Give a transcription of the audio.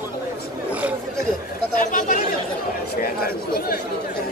Fi jógee Dakar.